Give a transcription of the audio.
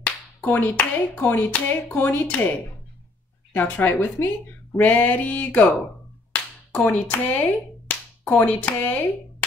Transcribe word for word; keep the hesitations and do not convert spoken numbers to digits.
Konite, konite, konite. Now try it with me. Ready, go. Konite, konite,